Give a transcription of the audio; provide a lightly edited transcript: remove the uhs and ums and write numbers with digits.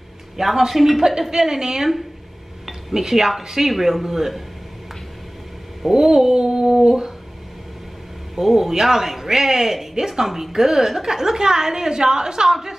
Y'all gonna see me put the filling in. Make sure y'all can see real good. Ooh. Oh, y'all ain't ready. This gonna be good. Look how it is, y'all. It's all just